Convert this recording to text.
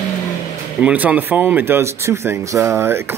And when it's on the foam, it does two things. It